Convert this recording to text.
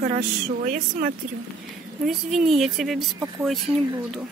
Хорошо, я смотрю. Ну извини, я тебя беспокоить не буду.